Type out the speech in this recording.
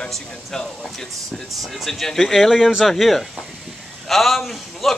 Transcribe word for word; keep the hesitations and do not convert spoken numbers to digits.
You can tell. Like it's it's it's a genuine. The aliens are here. Um, look.